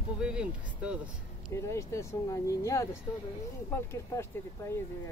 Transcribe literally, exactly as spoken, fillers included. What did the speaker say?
Vivimos todos. Pero estos son añeñados todos, en cualquier parte del país.